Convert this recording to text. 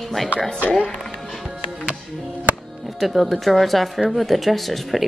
My dresser. I have to build the drawers after, but the dresser's pretty